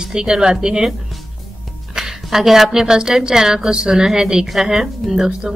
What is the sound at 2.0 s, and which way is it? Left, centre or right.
A woman's voice, centre.